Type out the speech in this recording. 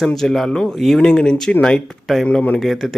జిల్లాల్లో ఈవినింగ్ నుంచి నైట్ టైంలో మనకైతే.